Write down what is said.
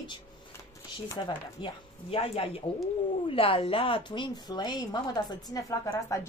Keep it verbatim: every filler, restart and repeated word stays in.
Și să vedem. Ia, ia, ia, ia. Uh, la, la, Twin Flame. Mamă, dar să ține flacăra asta.